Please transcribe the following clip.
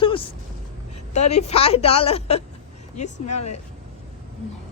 $35. You smell it.